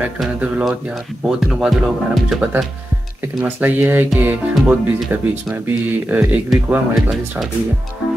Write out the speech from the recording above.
Back to another vlog. यार बहुत दिनों बाद व्लॉग आ रहा है, मुझे पता है, लेकिन मसला ये है कि बहुत बिजी था बीच में। अभी एक वीक हुआ हमारी क्लास स्टार्ट हुई है।